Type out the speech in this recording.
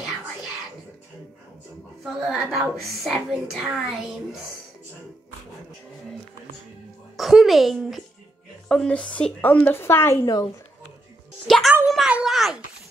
Out again. Follow about 7 times. Coming on the final. Get out of my life!